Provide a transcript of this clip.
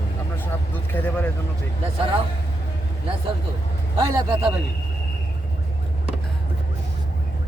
আপনার সাপ দুধ খাইতে পারে, এজন্য দিই। না সারাও, না স্যার তো। এই না ব্যথা পাবি।